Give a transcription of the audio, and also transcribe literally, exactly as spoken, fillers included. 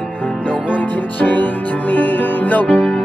No one can change me, no.